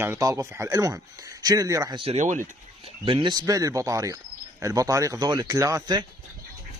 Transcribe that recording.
يعني طالبه فحل. المهم شنو اللي راح يصير يا ولد بالنسبة للبطاريق؟ البطاريق ذول ثلاثة.